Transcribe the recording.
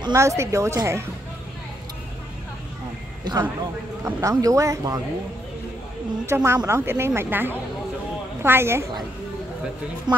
នៅស្ទីឌីយោចេះ អីសំម្ដង ម្ដងយូរហ៎ មកយូរ ចុះមកម្ដងទៀតនេះមិនដែរប្លែកហ៎? ប្លែក។